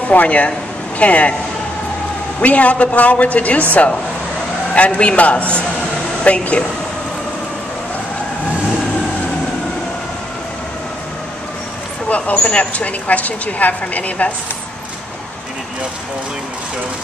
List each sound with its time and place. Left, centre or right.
0.1 s a woman's voice: left
2.4 s a woman's voice: left
4.7 s a woman's voice: left
12.1 s a woman's voice: left